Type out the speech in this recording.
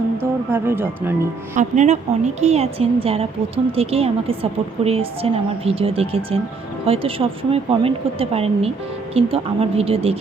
সুন্দরভাবে যত্ন নিই। আপনারা অনেকেই আছেন যারা প্রথম থেকেই আমাকে সাপোর্ট করে এসছেন, আমার ভিডিও দেখেছেন, হয়তো সবসময় কমেন্ট করতে পারেননি, কিন্তু আমার ভিডিও দেখে।